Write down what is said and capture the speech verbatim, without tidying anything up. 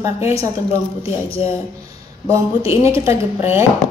Pakai satu bawang putih aja. Bawang putih ini kita geprek.